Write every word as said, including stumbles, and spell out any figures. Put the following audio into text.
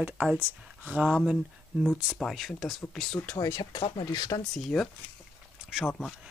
Als Rahmen nutzbar. Ich finde das wirklich so toll. Ich habe gerade mal die Stanze hier. Schaut mal.